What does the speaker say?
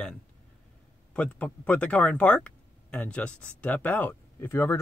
Put the car in park and just step out. If you ever